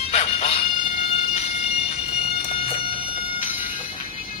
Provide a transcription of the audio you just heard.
แต่ว่า